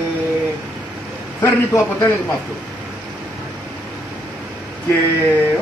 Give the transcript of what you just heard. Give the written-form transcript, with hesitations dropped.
Φέρνει το αποτέλεσμα αυτό. Και